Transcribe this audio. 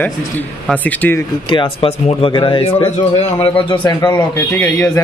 हाँ, 60 के आसपास मोड वगैरह है इस पे। जो है हमारे पास जो सेंट्रल लॉक है, ठीक है, ये।